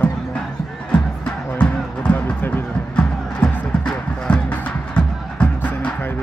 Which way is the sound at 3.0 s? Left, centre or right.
Centre.